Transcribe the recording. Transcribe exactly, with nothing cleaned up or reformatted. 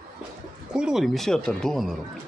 こういうところで店やったらどうなんだろう。